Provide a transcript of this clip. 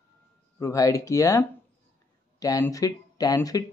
provide किया 10 feet 10 feet.